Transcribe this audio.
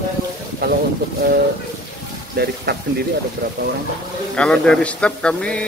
Kalau untuk dari staf sendiri ada berapa orang? Kalau dari staf kami